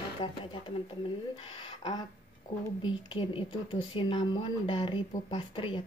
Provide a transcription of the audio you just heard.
Katanya teman-teman, aku bikin itu tuh cinnamon dari puff pastry ya.